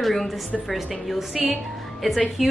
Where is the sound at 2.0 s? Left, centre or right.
Centre.